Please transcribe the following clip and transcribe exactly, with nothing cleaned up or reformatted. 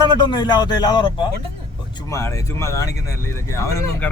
കിടന്നിട്ടൊന്നും ഇല്ല, അവത്തയില്ല, അത് ഉറപ്പാ. ഓ, ചുമ്മാ ആടേ, ചുമ്മാ കാണിക്കുന്നതല്ലേ ഇതൊക്കെ. അവനൊന്നും.